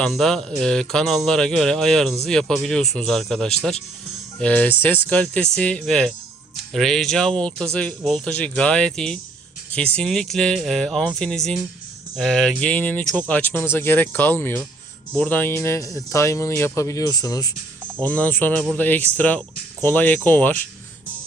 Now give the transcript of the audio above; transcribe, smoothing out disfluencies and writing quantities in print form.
Da kanallara göre ayarınızı yapabiliyorsunuz arkadaşlar. Ses kalitesi ve RCA voltajı gayet iyi. Kesinlikle amfinizin gain'ini çok açmanıza gerek kalmıyor. Buradan yine time'ını yapabiliyorsunuz. Ondan sonra burada ekstra kolay echo var.